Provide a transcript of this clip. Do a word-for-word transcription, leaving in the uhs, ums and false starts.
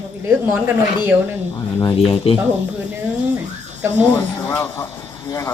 ลึกหมอนกันหน่อยเดียวหนึง อ๋อหน่อยเดียวติ ผ้าห่มพื้นนึงกับมุ้ง ว่าเขาเมียเขา